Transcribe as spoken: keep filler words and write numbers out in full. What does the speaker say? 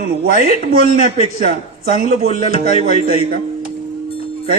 वाईट बोलण्यापेक्षा चांगलं बोलल्याला काही वाईट आहे का? काही?